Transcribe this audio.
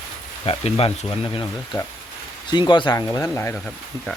ก็เป็นบ้านสวนนะพี่น้องเด้อก็ สิ่งก่อสร้างก็บ่ทันหลายดอกครับมันก็